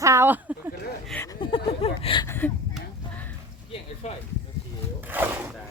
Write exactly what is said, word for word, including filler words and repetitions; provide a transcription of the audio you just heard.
ขาว เกี่ยงไอ้ช่อย